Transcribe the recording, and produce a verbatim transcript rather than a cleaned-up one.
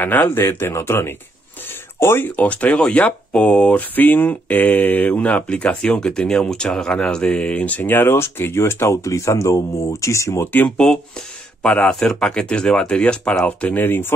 Canal de Tecnotronic. Hoy os traigo ya por fin eh, una aplicación que tenía muchas ganas de enseñaros, que yo he estado utilizando muchísimo tiempo para hacer paquetes de baterías para obtener información.